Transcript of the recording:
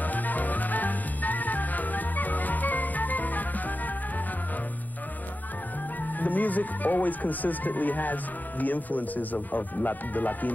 The music always consistently has the influences of the Latino.